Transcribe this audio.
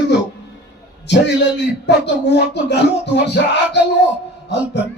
ಜೈಲಲ್ಲಿ 20, 30, 40 ವರ್ಷ ಹಾಕಲ್ವೋ ಅಲ್ಲಿ ತನಕ.